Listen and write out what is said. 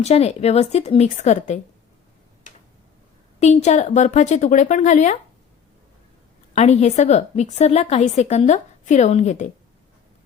चमच्याने व्यवस्थित मिक्स करते. 3-4 बर्फाचे तुकडे पण घालूया आणि हे सगळं मिक्सरला काही सेकंद फिरवून घेते.